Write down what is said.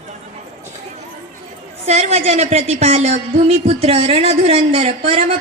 सर्व जनप्रतिपालक, भूमिपुत्र, रणधुरंधर, परम.